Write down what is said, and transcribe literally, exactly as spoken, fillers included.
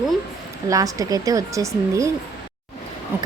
లాస్ట్కి అయితే వచ్చేసింది.